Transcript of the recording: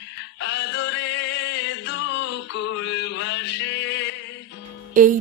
আদরে দুকুল ভাসে। এই।